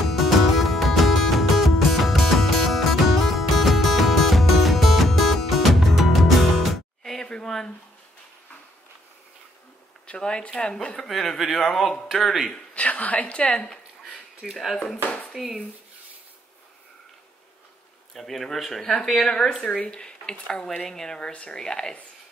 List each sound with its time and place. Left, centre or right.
0.0 s music: centre
7.4 s a sound: centre
10.0 s speech: centre
11.0 s a man's voice: centre
12.7 s speech: left
14.4 s a man's voice: centre
15.0 s dishes: left
18.1 s speech: centre
21.3 s speech: left
21.5 s speech: centre